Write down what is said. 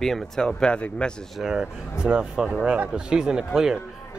Being a telepathic message to her to not fuck around, because she's in the clear.